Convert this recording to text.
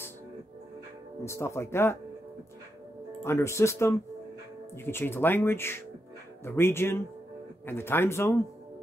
And stuff like that. Under system, you can change the language, the region, and the time zone.